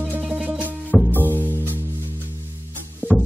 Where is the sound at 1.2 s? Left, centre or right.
Right.